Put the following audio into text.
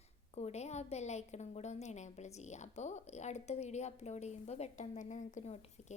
കൂടെ ആ ബെല്ലൈക്കണും കൂടെ ഒന്ന് എനേബിൾ ചെയ്യുക. അപ്പോൾ അടുത്ത വീഡിയോ അപ്ലോഡ് ചെയ്യുമ്പോൾ പെട്ടെന്ന് തന്നെ നിങ്ങൾക്ക് നോട്ടിഫിക്കേഷൻ.